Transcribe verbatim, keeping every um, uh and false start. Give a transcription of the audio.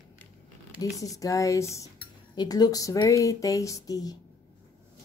This is, guys, it looks very tasty.